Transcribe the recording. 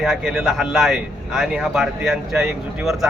हा केलेला हल्ला आहे आणि हा भारतीयांच्या एकजुटीवरचा.